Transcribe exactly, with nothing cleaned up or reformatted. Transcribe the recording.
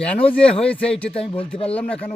কেন যে হয়েছে এটা তো আমি বলতে পারলাম না কেন।